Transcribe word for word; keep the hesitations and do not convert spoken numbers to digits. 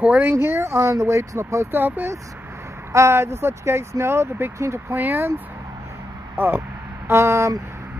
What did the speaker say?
Recording here on the way to the post office. Uh, just let you guys know the big change of plans. Oh, um.